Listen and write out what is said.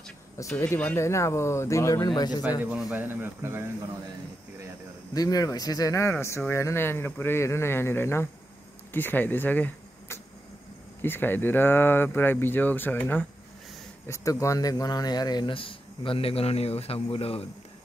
सो यति भन्दै होइन, अब 2 मिनट पनि भइसकेछ। बोल्नु पाइँदैन, मेरो खुट्टा कहिले पनि गनाउँदैन, यति कुरा याद गर। 2 मिनट भइसकेछ होइन। र सो हेर्नु न यहाँनिर पुरै, हेर्नु न यहाँनिर होइन, किस खाइदिएछ के, किस खाइदिएर पुरा बिजोग छ होइन। यस्तो गन्धे गनाउने यार, हेर्नुहोस् गन्धे गनाउने हो सम्बुलो।